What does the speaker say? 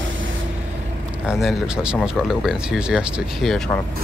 And then it looks like someone's got a little bit enthusiastic here trying to